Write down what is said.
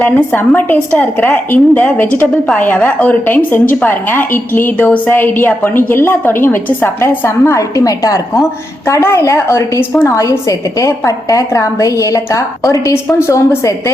செம்ம டேஸ்டா இருக்கிற இந்த வெஜிடபிள் பாயாவை ஒரு டைம் செஞ்சு பாருங்க. இட்லி, தோசை, இடியாப்பம்னு எல்லாத்தோடையும் வச்சு சாப்பிட செம்ம அல்டிமேட்டா இருக்கும். கடாயில ஒரு டீஸ்பூன் ஆயில் சேர்த்துட்டு பட்டை, கிராம்பு, ஏலக்காய், ஒரு டீஸ்பூன் சோம்பு சேர்த்து